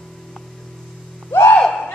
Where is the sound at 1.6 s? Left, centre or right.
Centre.